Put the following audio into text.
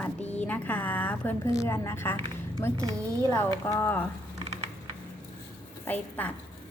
วัสดีนะคะเพื่อนๆนะคะ เมื่อกี้เราก็ ไปตัด